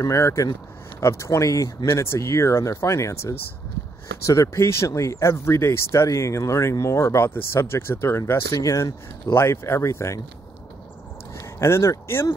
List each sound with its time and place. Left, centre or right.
0.0 s speech: left
9.3 s speech: left
11.3 s speech: left